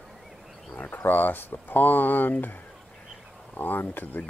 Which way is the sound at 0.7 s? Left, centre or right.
Left.